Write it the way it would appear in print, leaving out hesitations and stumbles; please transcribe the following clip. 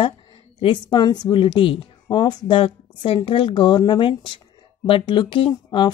Responsibility of the central government, but looking.